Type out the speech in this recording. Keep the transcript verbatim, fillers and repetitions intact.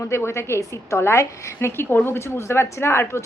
মধ্যে বসে থাকি এসির তলায়, মানে কী করবো কিছু বুঝতে পারছি না। আর।